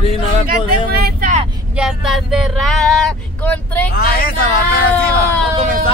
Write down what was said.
Sí, no la podemos. Cantemos esa. Ya está cerrada con tres Ah, esa va, pero así va. Vos comenzá.